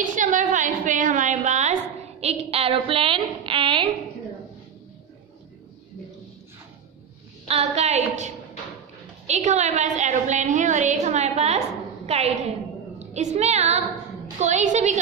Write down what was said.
Page number 5 पे हमारे पास एक aeroplane and kite. एक हमारे पास एरोप्लेन है और एक हमारे पास काइट है। इसमें आप कोई से भी।